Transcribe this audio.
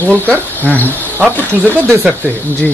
घोलकर आप चूजे को दे सकते हैं। जी।